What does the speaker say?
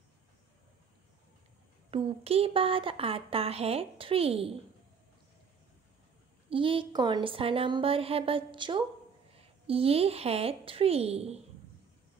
2 के बाद आता है 3। ये कौन सा नंबर है बच्चों? ये है 3।